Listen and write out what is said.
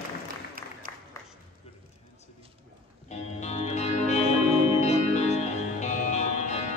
Good intensity.